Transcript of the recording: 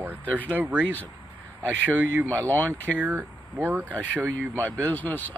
There's no reason. I show you my lawn care work. I show you my business.